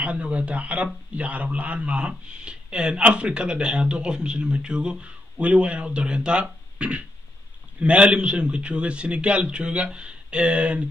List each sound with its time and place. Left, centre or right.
0.0 s speech: right